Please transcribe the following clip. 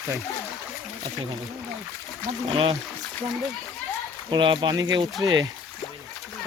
তাই আছে এখানে। আমরা পুরা পানিকে উতরে।